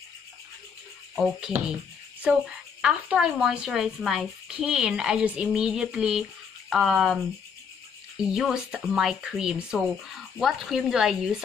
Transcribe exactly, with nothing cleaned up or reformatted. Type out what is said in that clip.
Okay, so after I moisturize my skin, I just immediately um, used my cream. So what cream do I use?